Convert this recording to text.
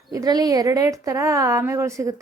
ಇದರಲ್ಲಿ ಎರಡೆರಡು ಥರ ಆಮೆಗಳು ಸಿಗುತ್ತೆ.